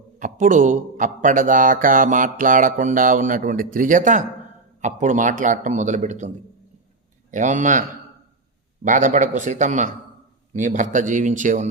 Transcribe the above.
అప్పుడు అప్పటిదాకా మాట్లాడకుండా ఉన్నటువంటి త్రిజట అప్పుడు మాట్లాడటం మొదలు పెడుతుంది. ఏమమ్మా బాధపడకు సీతమ్మ, నీ భర్త జీవించే ఉన్నాడు.